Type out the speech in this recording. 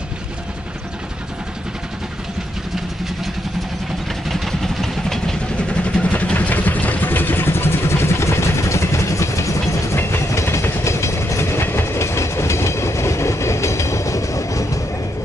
(no speech)